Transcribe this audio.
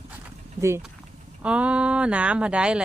ดิอ๋อน้ำมาได้แหละ